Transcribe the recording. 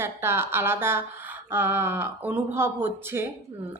একটা আলাদা অনুভব হচ্ছে।